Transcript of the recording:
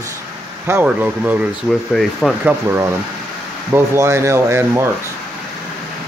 Powered locomotives with a front coupler on them, both Lionel and Marx.